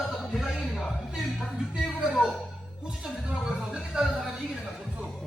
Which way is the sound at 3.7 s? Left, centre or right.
Centre.